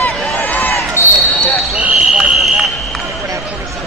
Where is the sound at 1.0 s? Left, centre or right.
Left.